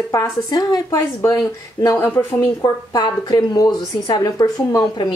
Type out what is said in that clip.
Passa assim, ai, pós banho. Não, é um perfume encorpado, cremoso, assim, sabe? É um perfumão pra mim.